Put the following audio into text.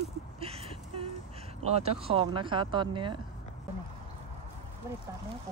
รอเจ้าของนะคะ ตอนเนี้ย ไม่ได้ตัดแล้ว